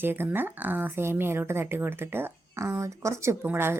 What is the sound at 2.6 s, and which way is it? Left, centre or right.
Speech, right.